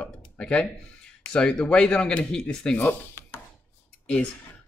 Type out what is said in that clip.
Okay, so the way that I'm going to heat this thing up is